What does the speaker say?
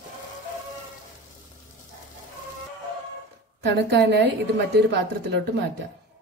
തണുക്കാനായി ഇത് മറ്റൊരു പാത്രത്തിലോട്ട് മാറ്റാം.